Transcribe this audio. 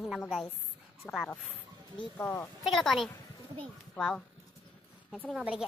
Namo guys. Mas maklaro. Biko. Sige luto ani. Wow. Yan sa mga baligya.